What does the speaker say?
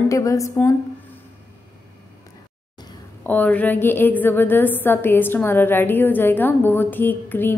Tablespoon. और ये एक ज़बरदस्त सा पेस्ट हमारा रेडी हो जाएगा, बहुत ही क्रीमी।